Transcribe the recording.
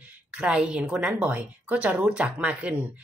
ใครเห็นคนนั้นบ่อยก็จะรู้จักมากขึ้น